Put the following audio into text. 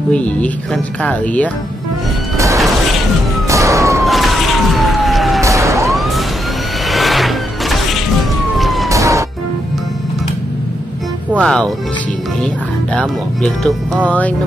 Wih, keren sekali ya. Wow, di sini ada mobil truk oleng.